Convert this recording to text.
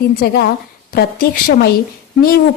ప్రార్థించగా ప్రత్యక్షమై నీవు.